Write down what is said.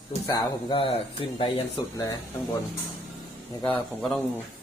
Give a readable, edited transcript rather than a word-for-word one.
ลูกสาวผมก็ขึ้นไปยันสุดเลยข้างบน แล้วก็ผมก็ต้อง